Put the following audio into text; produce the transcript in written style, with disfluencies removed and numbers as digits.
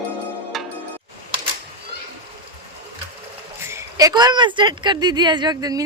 એક વારમાં સ્ટાર્ટ કરી દીધી આજ વખતે.